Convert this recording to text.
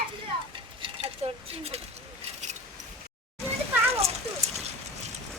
அது தொடச்சி.